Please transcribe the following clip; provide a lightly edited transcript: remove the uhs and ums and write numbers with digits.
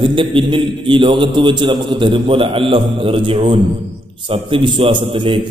അതിന്റെ പിന്നിൽ ഈ ലോകത്ത് വെച്ച് നമുക്ക് തരുമ്പോൾ ലഅല്ലഹും യർജിഊൻ, സത്യവിശ്വാസത്തിലേക്ക്.